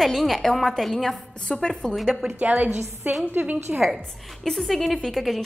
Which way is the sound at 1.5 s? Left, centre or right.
Centre.